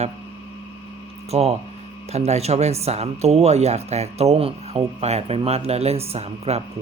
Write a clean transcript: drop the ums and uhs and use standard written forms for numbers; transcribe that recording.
ก็ท่านใดชอบเล่น 3 ตัวอยากแตกตรงเอา 8 ไปมัดและเล่น 3 กลับหัว